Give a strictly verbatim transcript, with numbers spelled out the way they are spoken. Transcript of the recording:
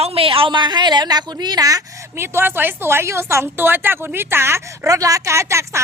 น้องเมย์เอามาให้แล้วนะคุณพี่นะ มีตัวสวยๆอยู่ สอง ตัวจ้าคุณพี่จ๋าลดราคาจาก